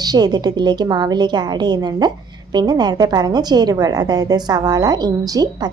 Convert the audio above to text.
ചെയ്തിട്ട് ഇതിലേക്ക് മാവിലേക്ക് ആഡ് ചെയ്യുന്നുണ്ട്. പിന്നെ നേരത്തെ പറഞ്ഞ ചേരുവകൾ, അതായത് സവാള, ഇഞ്ചി,